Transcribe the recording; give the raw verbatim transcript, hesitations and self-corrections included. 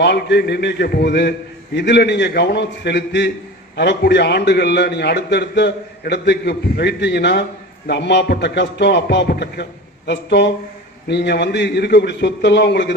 வாழ்க்கையை நிர்ணயிக்க போகுது. இதில் நீங்கள் கவனம் செலுத்தி வரக்கூடிய ஆண்டுகளில் நீங்கள் அடுத்தடுத்த இடத்துக்கு போயிட்டீங்கன்னா இந்த அம்மா பட்ட கஷ்டம், அப்பா பட்ட க- கஷ்டம், நீங்கள் வந்து இருக்கக்கூடிய சொத்தெல்லாம் உங்களுக்கு.